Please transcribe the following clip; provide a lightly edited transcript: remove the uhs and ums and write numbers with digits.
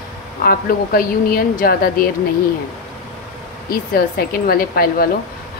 आप लोगों का यूनियन ज़्यादा देर नहीं है। इस सेकंड वाले पाइल वालों।